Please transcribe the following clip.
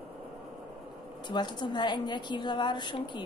Ti voltatok már ennyire kívül a városon kívül?